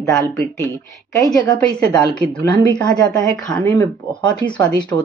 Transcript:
दाल पिट्ठी। कई जगह पे इसे दाल की दुल्हन भी कहा जाता है। खाने में बहुत ही स्वादिष्ट होती।